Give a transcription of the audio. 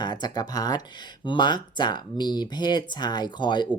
าจักรพรรดิมักจะมีเพศชายคอยอุ